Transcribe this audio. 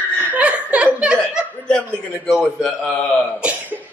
What was that? We're definitely gonna go with the.